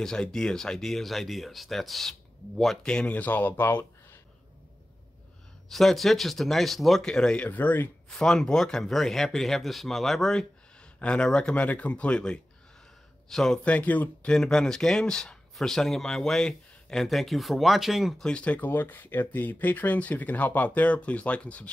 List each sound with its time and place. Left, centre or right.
0.0 s speech: centre; by 4.2 s left
5.7 s speech: centre
7.4 s speech: left
8.2 s speech: centre
13.7 s speech: centre
14.3 s speech: centre
18.2 s speech: centre